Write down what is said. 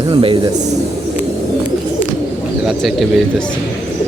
বেরিয়ে যাচ্ছে বাচ্চা একটা বেরিয়ে যাচ্ছে।